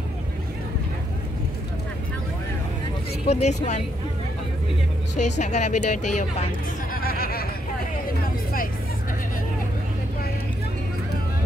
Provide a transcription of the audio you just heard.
Just put this one. So it's not gonna be dirty your pants. In Mum's face.